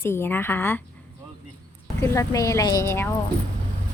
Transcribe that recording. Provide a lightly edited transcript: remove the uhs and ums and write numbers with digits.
4 นะคะ ขึ้นรถเมล์แล้ว